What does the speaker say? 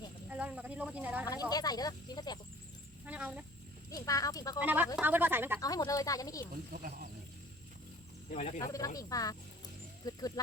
ไอ้ร้อนมากะทิลงมากินไอ้ร้อน เอามากินแกใส่เด้อกินแซ่บ เอาเอานะ ปิ้งปลาเอาปิ้งปลาคอ อันนั้นว่าเอาไว้บ่ใส่มันกัน เอาให้หมดเลยจ้ายังไม่อิ่ม เราจะไปกำลังปิ้งปลา คืด